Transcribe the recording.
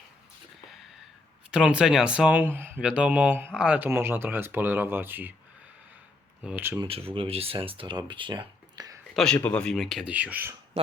Wtrącenia są, wiadomo, ale to można trochę spolerować i zobaczymy, czy w ogóle będzie sens to robić, nie? To się pobawimy kiedyś już.